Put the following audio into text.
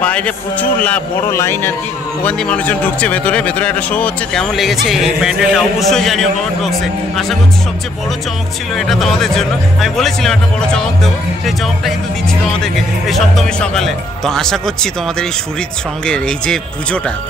বাইরে প্রচুর বড় লাইন আর কি, ওখান দিয়ে মানুষজন ঢুকছে ভেতরে, ভেতরে একটা শো হচ্ছে। কেমন লেগেছে এই প্যান্ডেলটা অবশ্যই জানিও কমেন্ট বক্সে। আশা করছি সবচেয়ে বড় চমক ছিল এটা তোমাদের জন্য। আমি বলেছিলাম একটা বড় চমক দেবো, সেই চমকটা কিন্তু দিচ্ছি তোমাদেরকে এই সপ্তমীর সকালে। তো আশা করছি তোমাদের এই সুহৃদ সঙ্গের এই যে পুজোটা